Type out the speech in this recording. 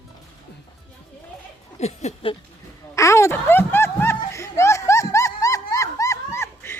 เอ้า